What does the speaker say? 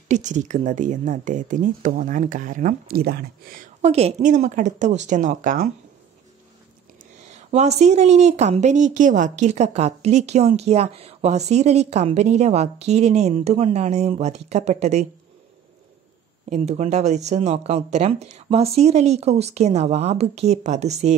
സൃഷ്ടിച്ചിരിക്കുന്നത് എന്ന് അദ്ദേഹത്തിന് തോന്നാൻ കാരണം ഇതാണ്. ഓക്കെ, ഇനി നമുക്ക് അടുത്ത ക്വസ്റ്റ്യൻ നോക്കാം. വസീർ അലിനെ കമ്പനിക്ക് വക്കീൽ കാ കത്ലി ക്യോം കിയ? വസീർ അലി കമ്പനിയിലെ വക്കീലിനെ എന്തുകൊണ്ടാണ് വധിക്കപ്പെട്ടത്? എന്തുകൊണ്ടാണ് വധിച്ചത് നോക്കാം. ഉത്തരം, വസീർ അലി കോ ഉസ്കെ നവാബ് കെ പദ് സേ.